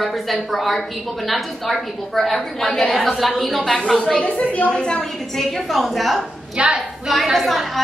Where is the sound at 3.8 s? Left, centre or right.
Centre.